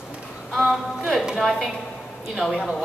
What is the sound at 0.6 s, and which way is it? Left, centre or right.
Speech, centre.